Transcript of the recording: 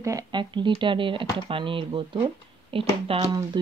এটা 1 লিটারের একটা পানির বোতল, এটার দাম।